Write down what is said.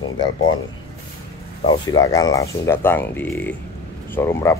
Telepon atau silakan langsung datang di showroom.